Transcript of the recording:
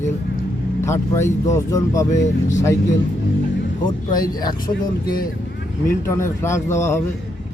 Third prize 10 জন পাবে cycle, fourth prize 100 জনকে মিল্টনের flux দেওয়া হবে।